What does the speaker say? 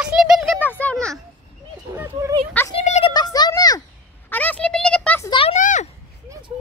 असली बिल्ली के पास जाओ ना, असली बिल्ली के पास जाओ ना, अरे असली बिल्ली के पास जाओ ना।